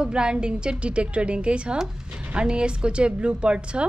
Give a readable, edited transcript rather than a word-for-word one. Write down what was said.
Branding चाहिँ टिटेक ट्रेडिङकै छ। अनि यसको चाहिँ ब्लू पट छ।